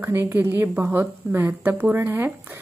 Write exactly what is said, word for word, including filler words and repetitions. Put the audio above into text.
रखने के लिए बहुत महत्वपूर्ण है।